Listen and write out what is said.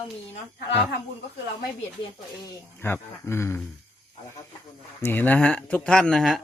มีเนาะถ้าเราทำบุญก็คือเราไม่เบียดเบียนตัวเอง ครับ นี่นะฮะ ทุกท่านนะฮะ